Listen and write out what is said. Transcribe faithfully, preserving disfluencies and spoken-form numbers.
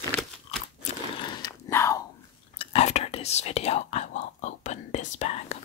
Now, after this video, I will open this bag.